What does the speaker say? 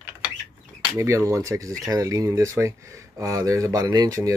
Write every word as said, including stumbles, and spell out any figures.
Maybe on one side because it's kind of leaning this way. Uh, there's about an inch, and the